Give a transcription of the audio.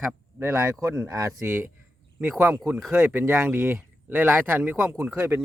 ครับหลายๆคนอาจสิ มีความคุ้นเคยเป็นอย่างดี หลายๆท่านมีความคุ้นเคยเป็น